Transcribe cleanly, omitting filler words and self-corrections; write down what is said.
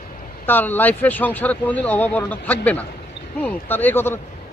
তার লাইফের সংসারে কোনোদিন অভাব অনটন থাকবে না। তার এই কথা।